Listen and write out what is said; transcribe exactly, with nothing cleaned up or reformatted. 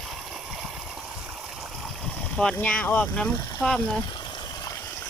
ถอดหญ้าออกน้ำคว่ำเลย